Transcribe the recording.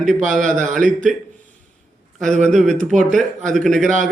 கண்டிப்பாக அதை அழித்து அது வந்து விற்று போட்டு அதுக்கு நிகராக.